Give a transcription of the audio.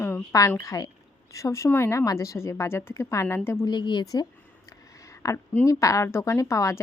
পান খায়, সব সময় না, মাঝে সাঝে। বাজার থেকে পান আনতে ভুলে গিয়েছে, আর এমনি দোকানে পাওয়া যায়।